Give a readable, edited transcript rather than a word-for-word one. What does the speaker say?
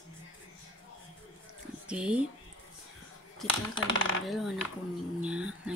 Oke, kita akan mengambil warna kuningnya. Nah,